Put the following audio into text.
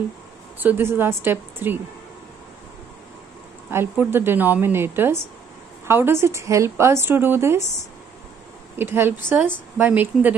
So this is our step 3. I'll put the denominators. How does it help us to do this? It helps us by making the